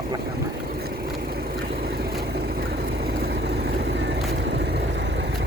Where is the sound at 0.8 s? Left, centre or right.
Right.